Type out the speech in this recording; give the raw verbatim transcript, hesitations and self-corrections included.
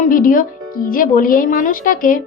Video. কি যে বলি এই মানুষটাকে।